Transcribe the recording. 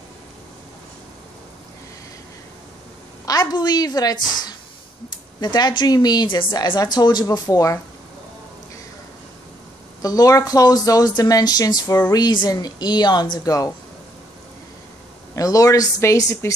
I believe that that dream means, as I told you before, the Lord closed those dimensions for a reason eons ago. And the Lord is basically